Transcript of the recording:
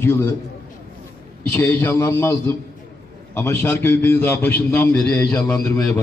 Yılı. Hiç heyecanlanmazdım. Ama Şarköy beni daha başından beri heyecanlandırmaya başladı.